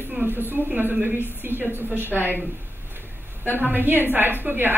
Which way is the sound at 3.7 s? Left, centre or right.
Right.